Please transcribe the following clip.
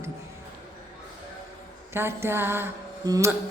Tata.